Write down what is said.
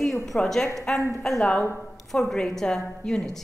EU project and allow for greater unity.